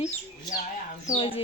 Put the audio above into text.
তো।